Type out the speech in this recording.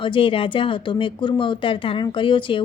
અજેય રાજા હતો. મેં કૂર્મ અવતાર ધારણ કર્યો છે.